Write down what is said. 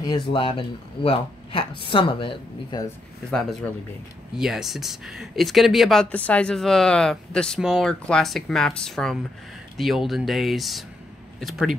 His lab and, well, some of it, because his lab is really big. Yes, it's going to be about the size of the smaller classic maps from the olden days. It's pretty.